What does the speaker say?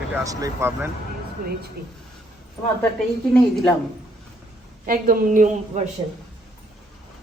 আসলেই পাবেন। HP। তোমার তো একটা ই কিনেই দিলাম। একদম নিউ ভার্সন।